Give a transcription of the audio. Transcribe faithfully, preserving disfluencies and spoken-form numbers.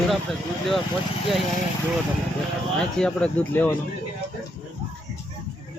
આપણે દૂધ લેવા પહોંચી ગયા છીએ અહીંયા. જુઓ, તમને દેખાડું. અહીંથી આપણે દૂધ લેવાનું.